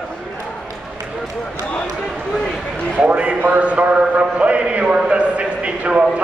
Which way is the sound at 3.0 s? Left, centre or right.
Right.